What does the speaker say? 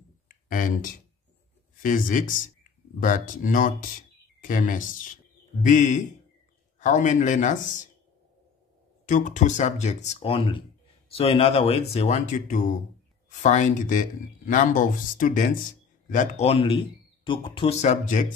and physics, but not chemistry. B, how many learners took two subjects only? So in other words, they want you to find the number of students that only took two subjects.